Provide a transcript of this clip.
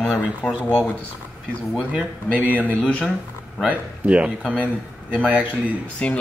I'm going to reinforce the wall with this piece of wood here. Maybe an illusion, right? Yeah. When you come in, it might actually seem